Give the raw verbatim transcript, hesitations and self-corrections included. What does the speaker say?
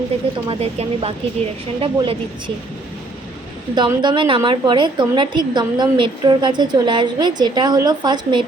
থেকে তোমাদেরকে আমি বাকি ডিরেকশানটা বলে দিচ্ছি। দমদমে নামার পরে তোমরা ঠিক দমদম মেট্রোর কাছে চলে আসবে, যেটা হলো ফার্স্ট।